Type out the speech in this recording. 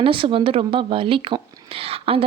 மனசு வந்து ரொம்ப வலிக்கும். அந்த